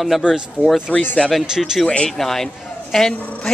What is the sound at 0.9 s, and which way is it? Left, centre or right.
Speech, left.